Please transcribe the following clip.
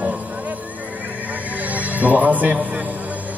तो वहां से।